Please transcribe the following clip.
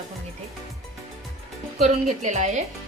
टाकून घेते. करून घेतलेला आहे.